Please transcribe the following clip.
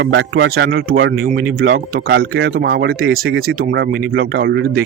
Back to our channel, to our new mini vlog. তো কালকে তো মা বাড়িতে এসে গেছি, তোমরা মিনি ব্লগটা অলরেডি।